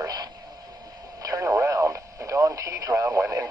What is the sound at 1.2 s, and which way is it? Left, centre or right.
Radio, right.